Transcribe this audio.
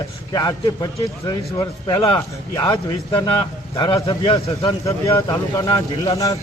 કે આજથી 25-30 વર્ષ પહેલાં આ જ વિસ્તારના ધારાસભ્ય, સંસદ સભ્ય, તાલુકાના, જિલ્લાના.